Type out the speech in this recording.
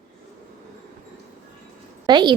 இப்போ.